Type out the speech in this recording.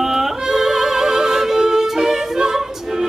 一曲风情。